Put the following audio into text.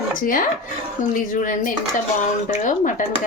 మంచిగా ఉంది చూడండి ఎంత బాగుంటుందో మటన్.